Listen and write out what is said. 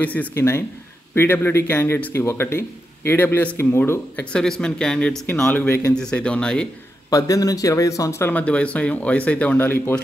ఓబీసీస్కి 9, PWD క్యాండిడేట్స్కి 1, ఈడబ్ల్యూఎస్కి 3, ex servicemen క్యాండిడేట్స్కి 4 vacancies అయితే ఉన్నాయి. 18 నుంచి 25 సంవత్సరాల మధ్య వయసు అయితే ఉండాలి ఈ పోస్టుల.